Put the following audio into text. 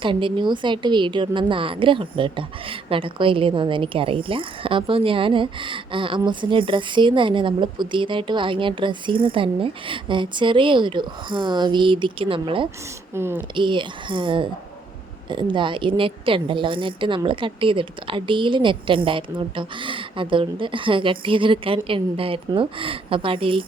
Continuous ആയിട്ട് video ഇടണമെന്ന് ആഗ്രഹമുണ്ട് കേട്ടോ. നടക്കുമോ ഇല്ലയെന്നൊന്നും എനിക്കറിയില്ല. അപ്പോൾ ഞാൻ അമ്മൂസിന്റെ ഡ്രസ്സിൽ നിന്ന് തന്നെ, നമ്മൾ പുതിയതായിട്ട് വാങ്ങിയ ഡ്രസ്സിൽ നിന്ന് തന്നെ ചെറിയൊരു വീതിക്ക് നമ്മൾ ഈ എന്താ ഈ നെറ്റ് ഉണ്ടല്ലോ, നെറ്റ് നമ്മൾ കട്ട് ചെയ്തെടുത്തു. അടിയിൽ നെറ്റ് ഉണ്ടായിരുന്നു കേട്ടോ, അതുകൊണ്ട് കട്ട് ചെയ്തെടുക്കാൻ ഉണ്ടായിരുന്നു. അപ്പോൾ അടിയിൽ.